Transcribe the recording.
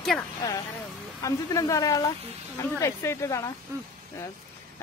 അംജിത്തിന് എന്താ പറയാനുള്ള? അംജിത്ത് എക്സൈറ്റഡ് ആണോ?